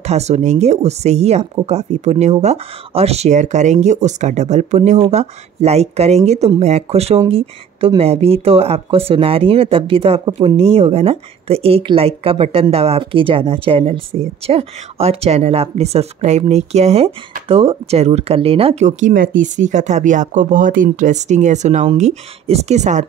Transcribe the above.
कथा सुनेंगे उससे ही आपको काफ़ी पुण्य होगा, और शेयर करेंगे उसका डबल पुण्य होगा। लाइक करेंगे तो मैं खुश होंगी, तो मैं भी तो आपको सुना रही हूँ ना, तब भी तो आपको पुण्य ही होगा ना। तो एक लाइक का बटन दबा के जाना चैनल से, अच्छा। और चैनल आपने सब्सक्राइब नहीं किया है तो ज़रूर कर लेना, क्योंकि मैं तीसरी कथा भी आपको बहुत इंटरेस्टिंग है सुनाऊंगी। इसके साथ।